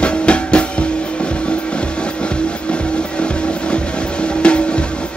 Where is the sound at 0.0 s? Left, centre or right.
Left.